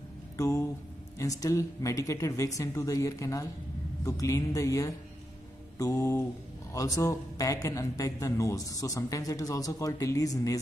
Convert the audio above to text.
To instill medicated wicks into the ear canal, to clean the ear, to also pack and unpack the nose. So sometimes it is also called Tilley's nasal.